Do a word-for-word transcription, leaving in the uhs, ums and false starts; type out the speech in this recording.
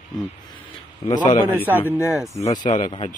مم. الله يساعدك يا حاج وربنا يساعد إسماعيل. الناس. الله يساعدك يا حاج.